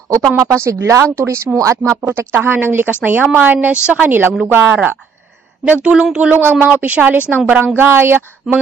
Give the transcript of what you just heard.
Upang mapasigla ang turismo at maprotektahan ang likas na yaman sa kanilang lugar. Nagtulong-tulong ang mga opisyalis ng barangay, mga